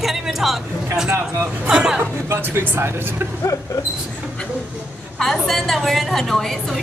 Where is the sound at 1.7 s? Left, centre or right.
Centre.